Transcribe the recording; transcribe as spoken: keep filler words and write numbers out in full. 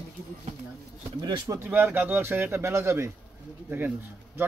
বৃহস্পতিবার গাদোয়াল শাড়ি একটা মেলা যাবে। দেখেন।